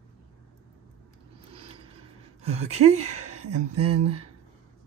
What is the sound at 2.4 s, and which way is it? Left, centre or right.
Speech, centre.